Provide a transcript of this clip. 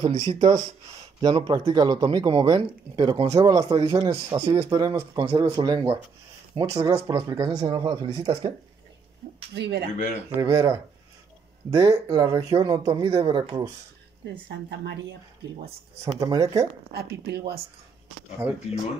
Felicitas ya no practica el otomí, como ven, pero conserva las tradiciones, así esperemos que conserve su lengua. Muchas gracias por la explicación, señora Felicitas. ¿Qué? Rivera. Rivera. De la región otomí de Veracruz. De Santa María Apipilhuasco. ¿Santa María qué? Apipilhuasco. A ver.